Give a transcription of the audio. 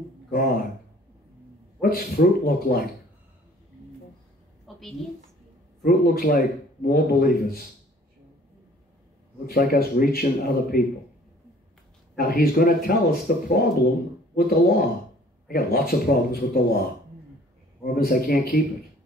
God. What's fruit look like? Obedience. Fruit looks like more believers. Looks like us reaching other people. Now, he's going to tell us the problem with the law. I got lots of problems with the law. Problem is I can't keep it.